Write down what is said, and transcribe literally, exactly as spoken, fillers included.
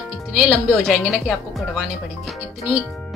इतने लंबे हो जाएंगे ना कि आपको कटवाने पड़ेंगे, इतनी।